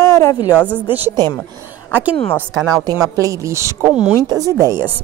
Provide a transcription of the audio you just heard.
Maravilhosas deste tema. Aqui no nosso canal tem uma playlist com muitas ideias.